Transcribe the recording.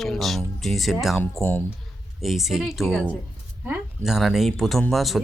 জিনিসের দাম কম, এই সেই, তো জানা নেই প্রথমবার।